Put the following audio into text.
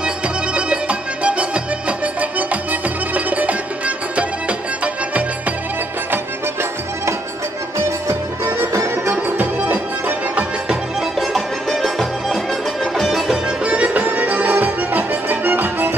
(no speech)